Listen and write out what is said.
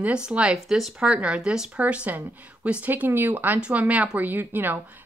This life, this partner, this person was taking you onto a map where you know,